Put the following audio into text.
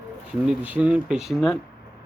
Şimdi dişinin peşinden.